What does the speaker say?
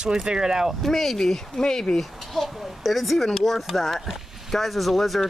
When we figure it out. Maybe, maybe. Hopefully. If it's even worth that. Guys, there's a lizard.